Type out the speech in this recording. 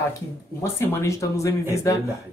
Aqui uma semana a gente tá nos MVs da.